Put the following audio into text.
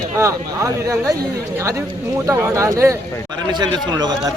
ఆ విధంగా అది మూత పడాలి. పర్మిషన్ తీసుకున్నాడు ఒక గత.